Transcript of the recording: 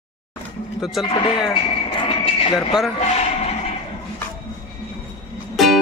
तो चल पड़े हैं घर पर।